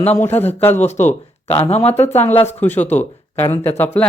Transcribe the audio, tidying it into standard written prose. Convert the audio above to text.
मोठा धक्काच बसतो. कान्हा मात्र चांगलाच खुश होतो, कारण त्याचा प्लॅन.